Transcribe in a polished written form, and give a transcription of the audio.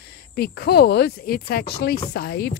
because it's actually saved.